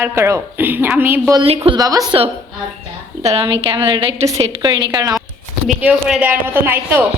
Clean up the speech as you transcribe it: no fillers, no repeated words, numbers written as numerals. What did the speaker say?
আর করো, আমি বললি খুলবা, বুঝছো? আচ্ছা। তাহলে আমি ক্যামেরাটা একটু সেট করে নি, কারণ ভিডিও করে দেওয়ার মতো নাই তো।